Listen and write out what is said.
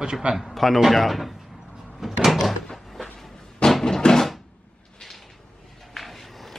What's your pen? Panel gap.